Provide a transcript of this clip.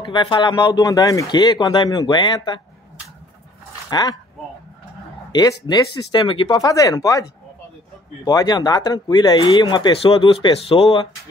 Que vai falar mal do andaime aqui, que o andaime não aguenta. Hã? Bom. Nesse sistema aqui pode fazer, não pode? Pode fazer, tranquilo. Pode andar tranquilo aí, uma pessoa, duas pessoas.